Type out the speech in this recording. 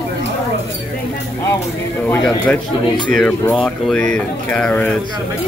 So we got vegetables here, broccoli and carrots.